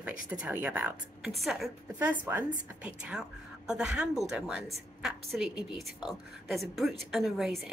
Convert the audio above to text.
To tell you about. And so the first ones I've picked out are the Hambledon ones. Absolutely beautiful. There's a brut and a rosé.